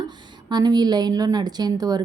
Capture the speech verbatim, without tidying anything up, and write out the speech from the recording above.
మనం ఈ లైన్లో నడిచేంత వరకు.